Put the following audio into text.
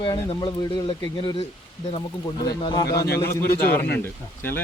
നമ്മളെ വീടുകളിലൊക്കെ ഇങ്ങനെ ഒരു ഇത് നമുക്കും കൊണ്ടുവന്നാൽ എന്താണെന്നുള്ളത് ചിന്തിച്ചു ധാരണയുണ്ട് ചില.